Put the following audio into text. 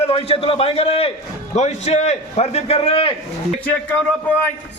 200 तुला भयंकर आहे. 200 प्रदीप कर रे. 151 रुपये.